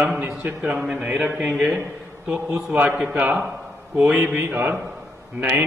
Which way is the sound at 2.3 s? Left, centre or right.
Right.